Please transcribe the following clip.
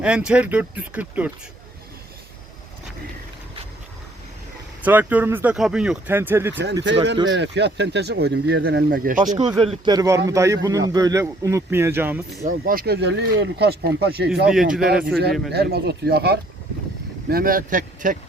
Enter 444. Traktörümüzde kabin yok. Tentelli tipli traktör. Tenteyi ben fiyat tentesi koydum, bir yerden elime geçti. Başka özellikleri var mı dayı bunun böyle unutmayacağımız? Ya başka özelliği Lucas pompa, şey, İzleyicilere pompa, güzel, söyleyemediğim. Her mazotu yakar. Meme tek tek.